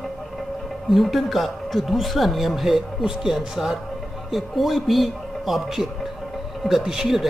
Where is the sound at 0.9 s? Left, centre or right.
Centre.